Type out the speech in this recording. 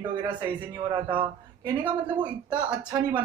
वगैरह सही से नहीं हो रहा था। कहने का मतलब वो इतना अच्छा नहीं बना।